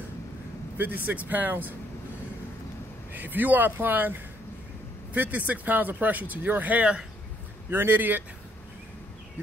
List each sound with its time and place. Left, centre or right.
0.7 s speech: right
3.1 s speech: right
7.7 s speech: right